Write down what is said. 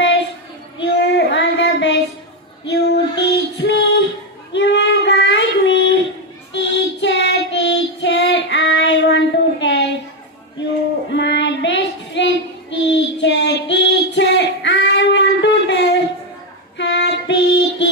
Best. You are the best. You teach me, you guide me. Teacher, teacher, I want to tell you my best friend. Teacher, teacher, I want to tell. Happy.